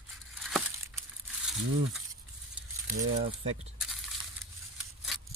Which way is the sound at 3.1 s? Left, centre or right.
Centre.